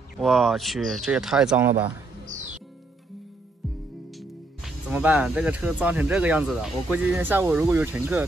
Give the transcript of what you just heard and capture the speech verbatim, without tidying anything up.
我去，这也太脏了吧！怎么办？这个车脏成这个样子了，我估计今天下午如果有乘客。